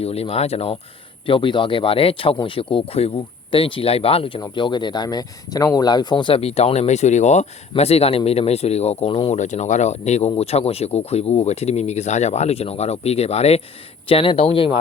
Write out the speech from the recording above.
ယိုလေးမှာကျွန်တော်ပြောပြသွားခဲ့ပါတယ်6ခွန်8 9ခွေဘူးတိန်းချီလိုက်ပါလို့ကျွန်တော်ပြောခဲ့တဲ့အတိုင်းပဲကျွန်တော်ကိုလာပြီးဖုန်းဆက်ပြီးတောင်းတဲ့မိတ်ဆွေတွေကို message ကနေမေးတဲ့မိတ်ဆွေတွေကိုအကုန်လုံးကိုတော့ကျွန်တော်ကတော့နေကုန်ကို6ခွန်8 9ခွေဘူးကိုပဲထိထိမိမိကစားကြပါလို့ကျွန်တော်ကတော့ပေးခဲ့ပါတယ်။ကျန်တဲ့3ချိန်မှာ